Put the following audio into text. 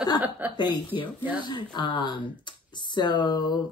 Thank you. Yeah. So